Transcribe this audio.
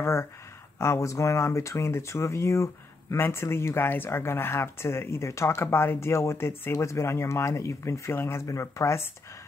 Was going on between the two of you, mentally, you guys are going to have to either talk about it, deal with it, say what's been on your mind that you've been feeling has been repressed.